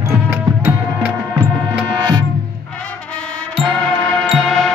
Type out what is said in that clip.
(no speech)